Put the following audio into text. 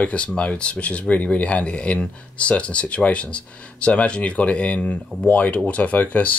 Focus modes, which is really, really handy in certain situations. So imagine you've got it in wide autofocus.